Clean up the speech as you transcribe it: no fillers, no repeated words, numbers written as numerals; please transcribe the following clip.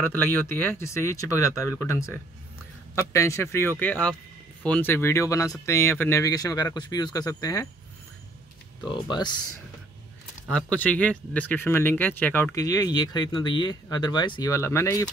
परत लगी होती है जिससे ये चिपक जाता है बिल्कुल ढंग से। अब टेंशन फ्री होके आप फ़ोन से वीडियो बना सकते हैं या फिर नेविगेशन वगैरह कुछ भी यूज़ कर सकते हैं। तो बस आपको चाहिए, डिस्क्रिप्शन में लिंक है, चेकआउट कीजिए। ये ख़रीदना तो ये, अदरवाइज़ ये वाला। मैंने ये।